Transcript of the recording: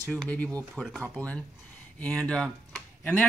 Maybe we'll put a couple in. And that.